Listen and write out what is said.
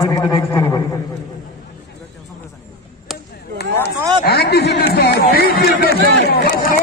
In the next delivery. And this is the shot. This is the shot.